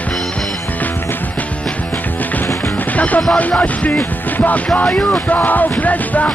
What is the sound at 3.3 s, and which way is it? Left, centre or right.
Music, left.